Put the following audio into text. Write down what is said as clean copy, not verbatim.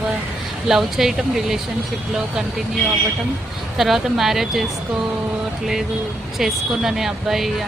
Love చేయటం, రిలేషన్షిప్లో continue అవ్వటం, తర్వాత మ్యారేజ్ చేసుకోవట్లేదు, చేసుకోననే అబ్బాయి.